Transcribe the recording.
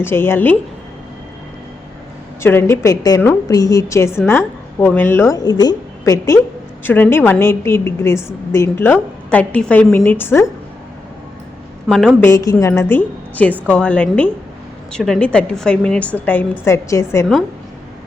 చేయాలి. చూడండి, పెట్టాను. ప్రీ హీట్ చేసిన ఓవెన్లో ఇది పెట్టి చూడండి, 180 డిగ్రీస్ దీంట్లో 35 మినిట్స్ మనం బేకింగ్ అన్నది చేసుకోవాలండి. చూడండి, 35 minutes time set చేశాను.